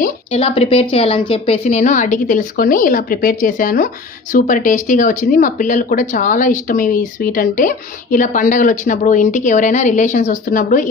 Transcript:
ఎలా ప్రిపేర్ చేయాలని చెప్పేసి నేను అడిగి తెలుసుకొని ఇలా ప్రిపేర్ చేశాను. సూపర్ టేస్టీగా వచ్చింది. మా పిల్లలు కూడా చాలా ఇష్టం ఈ స్వీట్ అంటే. ఇలా పండగలు వచ్చినప్పుడు, ఇంటికి ఎవరైనా రిలేషన్స్ వస్తున్నప్పుడు.